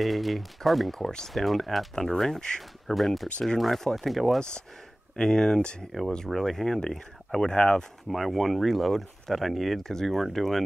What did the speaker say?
A carbine course down at Thunder Ranch, Urban Precision Rifle, I think it was, and it was really handy. I would have my one reload that I needed because we weren't doing